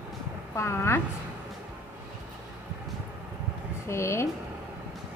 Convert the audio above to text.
5, 6।